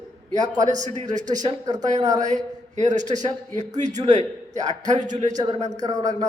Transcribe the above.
या कॉलेजसाठी रजिस्ट्रेशन करता येणार आहे. हे रजिस्ट्रेशन 21 जुलै ते 28 जुलैच्या दरम्यान करावं लागणार.